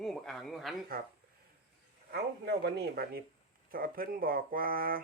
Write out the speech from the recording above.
งูบักอ่างงูหัน ครับ เอ้าแล้ววันนี้บัดนี้เพิ่นบอกว่า